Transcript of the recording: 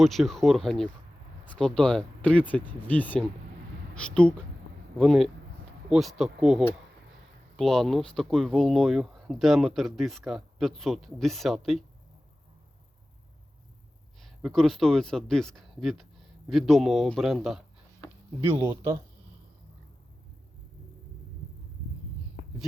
Робочих органів складає 38 штук. Вони ось такого плану, з такою волною. Діаметр диска 510. Використовується диск від відомого бренда Білота.